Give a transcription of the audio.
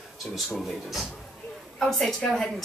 to the school leaders? I would say to go ahead and